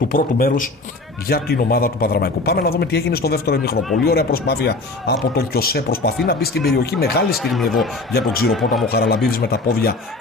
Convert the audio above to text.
Του πρώτου μέρους για την ομάδα του Πανδραμαϊκού. Πάμε να δούμε τι έγινε στο δεύτερο ημίχρονο. Πολύ ωραία προσπάθεια από τον Κιωσέ. Προσπαθεί να μπει στην περιοχή. Μεγάλη στιγμή εδώ για τον Ξηροπόταμο. Χαραλαμπίδης με τα πόδια.